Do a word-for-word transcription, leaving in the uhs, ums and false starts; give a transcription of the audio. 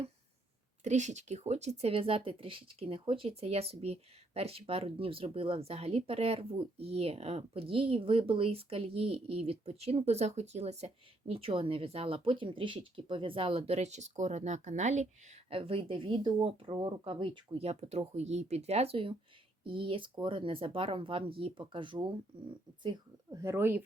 Трішечки хочеться в'язати, трішечки не хочеться. Я собі перші пару днів зробила взагалі перерву, і події вибили із колії, і відпочинку захотілося, нічого не в'язала. Потім трішечки пов'язала, до речі, скоро на каналі вийде відео про рукавичку. Я потроху її підв'язую, і скоро незабаром вам її покажу, цих героїв.